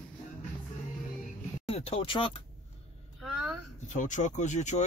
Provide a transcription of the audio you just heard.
The tow truck? Huh? The tow truck was your choice?